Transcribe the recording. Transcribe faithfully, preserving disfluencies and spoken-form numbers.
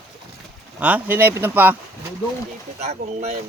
Ha? Sino naipit ng paa? Dudong. Ipit ako may.